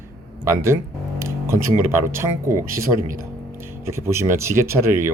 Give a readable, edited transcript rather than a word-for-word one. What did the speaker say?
만든 건축물이 바로 창고 시설입니다. 이렇게 보시면 지게차를